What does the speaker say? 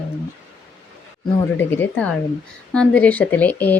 100 degree താഴുന്നു. അന്തരീക്ഷത്തിലെ.